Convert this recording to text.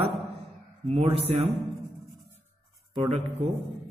Mould से हम product को।